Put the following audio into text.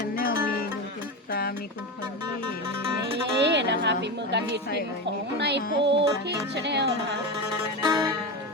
Channel มีลุงจิมตา มีคุณพอลลี่มี นี่นะคะฝีมือการดีดพิณของนายโพธิ Channel นะคะ